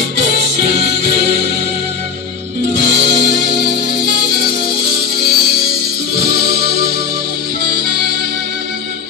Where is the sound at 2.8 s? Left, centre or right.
Right.